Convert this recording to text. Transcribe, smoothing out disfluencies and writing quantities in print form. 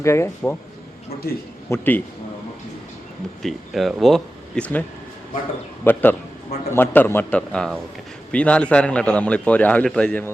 क्या है वो? മുട്ടി. മുട്ടി. മുട്ടി. वो इसमें ബട്ടർ. മട്ടർ, മട്ടർ. ആ, ഓക്കെ. അപ്പോൾ ഈ നാല് സാധനങ്ങൾ കേട്ടോ നമ്മളിപ്പോൾ രാവിലെ ട്രൈ ചെയ്യാൻ.